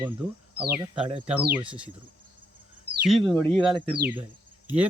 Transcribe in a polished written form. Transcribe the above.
ಬಂದು ಅವಾಗ ತೆರವುಗೊಳಿಸಿದರು. ಈಗ ನೋಡಿ, ಈಗಾಗಲೇ ತಿರುಗಿ ಇದೆ.